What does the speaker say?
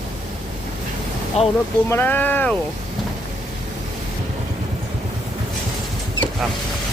เอารถปูนมาแล้ว อ่ะ